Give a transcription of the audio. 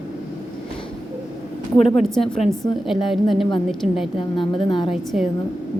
കൂടെ പഠിച്ച ഫ്രണ്ട്സ് എല്ലാവരും തന്നെ വന്നിട്ടുണ്ടായിരുന്നു. ഒന്നാമത് ഞായറാഴ്ചയായിരുന്നു.